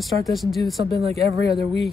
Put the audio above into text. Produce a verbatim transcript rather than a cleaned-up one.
Start this and do something like every other week.